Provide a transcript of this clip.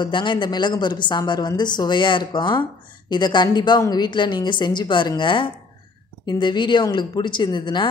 தாங்க இந்த மிளகு பருப்பு சாம்பார் வந்து சுவையாக இருக்கும். இதை கண்டிப்பாக உங்கள் வீட்டில் நீங்கள் செஞ்சு பாருங்கள். இந்த வீடியோ உங்களுக்கு பிடிச்சிருந்ததுன்னா.